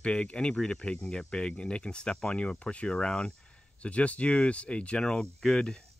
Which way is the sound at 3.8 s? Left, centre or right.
Left.